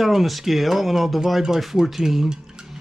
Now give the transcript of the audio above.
Out on the scale, and I'll divide by 14.